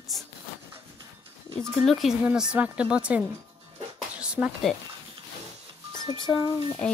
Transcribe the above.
Look, he's gonna smack the button. Just smacked it. Samsung.